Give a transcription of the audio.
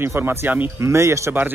Informacjami. My jeszcze bardziej.